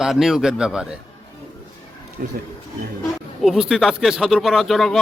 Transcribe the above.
তার নিয়োগের ব্যাপারে। উপস্থিত আজকে সাধুরপাড়ার জনগণ।